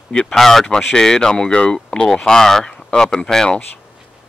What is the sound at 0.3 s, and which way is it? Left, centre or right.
Speech, centre.